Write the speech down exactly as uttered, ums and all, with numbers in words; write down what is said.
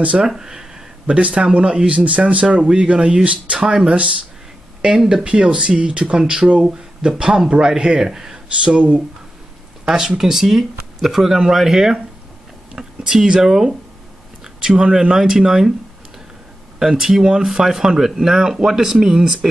Sensor, but this time we're not using sensor, we're gonna use timers in the P L C to control the pump right here. So as we can see, the program right here, T zero, two hundred ninety-nine and T one, five hundred. Now what this means